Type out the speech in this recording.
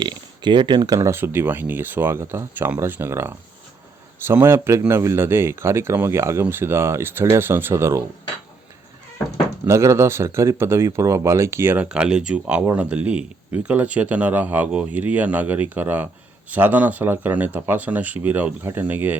K10 Kannada ಸುದ್ದಿವಾಹಿನಿಗೆ ಸ್ವಾಗತ. ಚಾಮರಾಜನಗರ. ಸಮಯ ಪ್ರಜ್ಞವಿಲ್ಲದೆ ಕಾರ್ಯಕ್ರಮಕ್ಕೆ ಆಗಮಿಸಿದ ಸ್ಥಳೀಯ ಸಂಸದರು. ನಗರದ ಸರ್ಕಾರಿ ಪದವಿ ಪೂರ್ವ ಬಾಲಕಿಯರ ಕಾಲೇಜು ಆವರಣದಲ್ಲಿ ವಿಕಲಚೇತನರ ಹಾಗೂ ಹಿರಿಯ ನಾಗರಿಕರ ಸಾಧನ ಸಲಕರಣೆ ತಪಾಸಣಾ ಶಿಬಿರ ಉದ್ಘಾಟನೆಗೆ.